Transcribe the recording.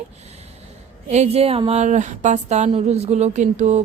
এই যে আমার পাস্তা নুডলসগুলো কিন্তু